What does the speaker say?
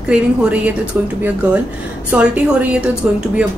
Craving हो रही है तो it's going to be a girl, salty हो रही है तो it's going to be a.